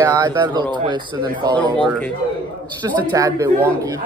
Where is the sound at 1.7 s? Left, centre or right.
Centre.